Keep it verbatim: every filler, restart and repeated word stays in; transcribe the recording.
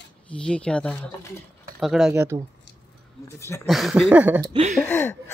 ये क्या था, पकड़ा गया तू।